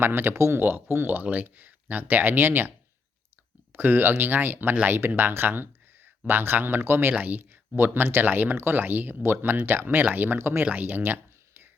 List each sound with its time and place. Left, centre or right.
0.0 s speech: right
0.3 s speech: right
0.6 s speech: right
1.2 s speech: right
7.1 s speech: right
7.8 s speech: right
10.3 s speech: right
10.6 s speech: right
10.9 s a sound: right